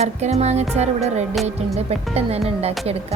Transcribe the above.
ശർക്കര മാങ്ങച്ചാർ ഇവിടെ റെഡി ആയിട്ടുണ്ട്. പെട്ടെന്ന് തന്നെ ഉണ്ടാക്കിയെടുക്കാം.